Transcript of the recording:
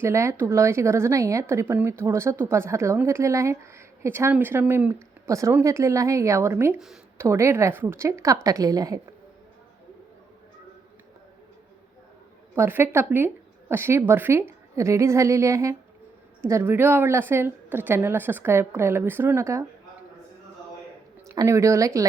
घेतलेला आहे. तूप लावायची गरज नाही आहे, तरी पण मी थोडंसं तुपाचा हात लावून घेतलेला आहे. हे छान मिश्रण मी पसरवून घेतलेलं आहे. यावर मी थोडे ड्रायफ्रूटचे काप टाकलेले आहेत. परफेक्ट आपली अशी बर्फी रेडी झालेली आहे. जर व्हिडिओ आवडला असेल तर चॅनलला सबस्क्राईब करायला विसरू नका आणि व्हिडिओला एक लाईक.